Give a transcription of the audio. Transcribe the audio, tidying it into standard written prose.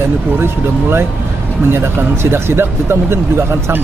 TNI Polri sudah mulai menyediakan sidak-sidak, kita mungkin juga akan sama.